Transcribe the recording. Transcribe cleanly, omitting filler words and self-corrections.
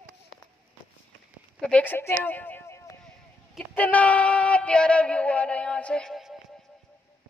तो देख सकते हैं आप कितना प्यारा व्यू आ रहा है यहाँ से।